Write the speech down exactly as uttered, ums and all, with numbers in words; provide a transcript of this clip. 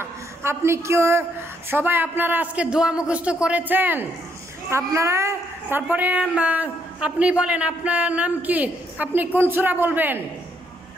আপনি কি সবাই আপনারা আজকে দোয়া মুখস্থ করেছেন আপনারা? তারপরে আপনি বলেন, আপনার নাম কি, আপনি কোন সূরা বলবেন?